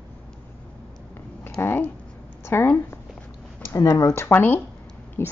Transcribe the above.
Okay, turn, and then row 20, you